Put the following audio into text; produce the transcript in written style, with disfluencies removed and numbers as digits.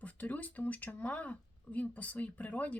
Повторюсь, тому що маг, він по своїй природі.